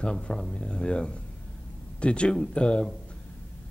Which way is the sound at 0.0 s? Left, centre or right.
Centre.